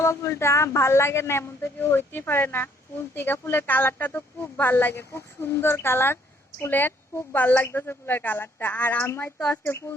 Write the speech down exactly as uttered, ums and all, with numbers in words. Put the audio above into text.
জবা ফুলটা ভাল লাগে না এমন তো কেউ হইতেই পারে না। ফুল থেকে ফুলের কালারটা তো খুব ভাল লাগে, খুব সুন্দর কালার ফুলের, খুব ভাল লাগতেছে ফুলের কালারটা। আর আমার তো আজকে ফুল।